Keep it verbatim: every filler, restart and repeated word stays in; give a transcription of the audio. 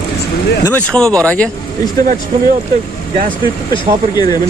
Nima chiqimi bor, aka? Hech nima chiqimi yo'q, bitta gaz quyib, bitta shopir kerak.